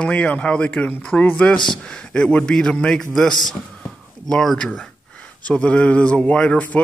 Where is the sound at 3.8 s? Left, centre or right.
Centre.